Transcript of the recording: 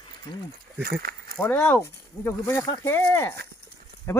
พอแล้ว มึงจะขึ้นไปคักแท้